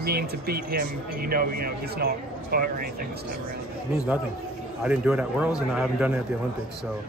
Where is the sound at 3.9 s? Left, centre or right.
Centre.